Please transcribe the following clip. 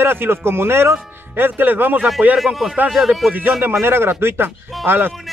Y los comuneros es que les vamos a apoyar con constancia de posición de manera gratuita a las.